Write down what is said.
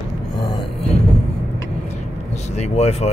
Alright. This is the Wi-Fi